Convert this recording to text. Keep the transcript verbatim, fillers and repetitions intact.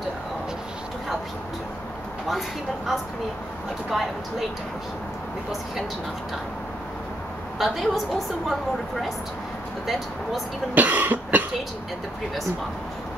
Uh, to help him too. Once he even asked me uh, to buy a ventilator for him because he hadn't enough time. But there was also one more request that was even more irritating than the previous one.